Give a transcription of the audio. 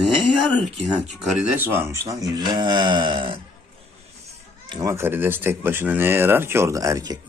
Neye yarar ki? Ha, ki karides varmış lan, güzel. Ama karides tek başına neye yarar ki orada erkek?